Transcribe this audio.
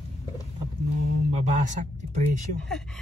Tapno mabasak ti presyo.